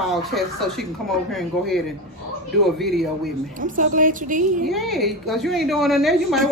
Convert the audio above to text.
Call Chastity so she can come over here and go ahead and do a video with me. I'm so glad you did. Yeah, because you ain't doing nothing there. You might.